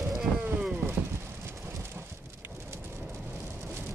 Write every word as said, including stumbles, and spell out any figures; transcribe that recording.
Oh.